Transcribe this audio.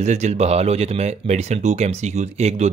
जल्द से जल्द बहाल हो जाए तो मैं मेडिसिन 2 के MCQs 1-2।